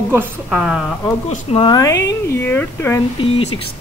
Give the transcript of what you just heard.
August 9, year 2016.